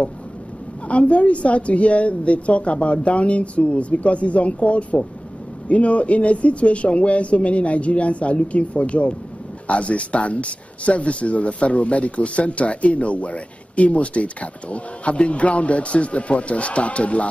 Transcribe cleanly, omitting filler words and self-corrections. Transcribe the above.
I'm very sad to hear the talk about downing tools because it's uncalled for. You know, in a situation where so many Nigerians are looking for jobs. As it stands, services at the Federal Medical Center in Owerri, Imo State capital, have been grounded since the protest started last.